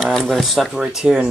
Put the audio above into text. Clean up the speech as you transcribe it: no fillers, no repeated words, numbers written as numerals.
I'm going to stop it right here. And